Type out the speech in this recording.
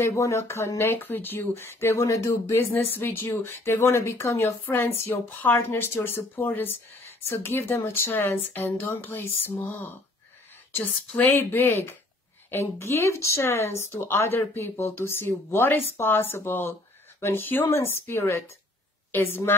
They want to connect with you. They want to do business with you. They want to become your friends, your partners, your supporters. So give them a chance and don't play small. Just play big and give chance to other people to see what is possible when human spirit is